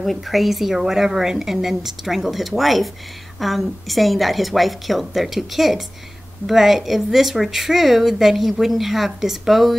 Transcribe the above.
Went crazy or whatever and then strangled his wife, saying that his wife killed their two kids. But if this were true, then he wouldn't have disposed.